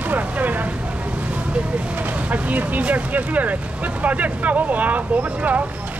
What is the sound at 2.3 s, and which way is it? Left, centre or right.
Speech, right.